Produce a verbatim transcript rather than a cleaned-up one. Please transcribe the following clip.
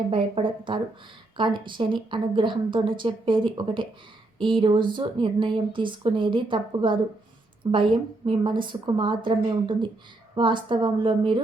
భయపడతారు. కానీ శని అనుగ్రహంతోనే చెప్పేది ఒకటే, ఈరోజు నిర్ణయం తీసుకునేది తప్పు కాదు. భయం మీ మనసుకు మాత్రమే ఉంటుంది. వాస్తవంలో మీరు.